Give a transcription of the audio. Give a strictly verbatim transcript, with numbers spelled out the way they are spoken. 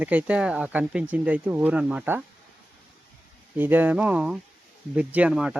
ఎందుకైతే ఆ కనిపించింది అయితే ఊరు అనమాట. ఇదేమో బ్రిడ్జి అనమాట.